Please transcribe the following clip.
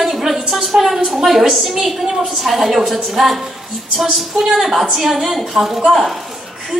물론 2018년도 정말 열심히 끊임없이 잘 달려오셨지만 2019년을 맞이하는 각오가 그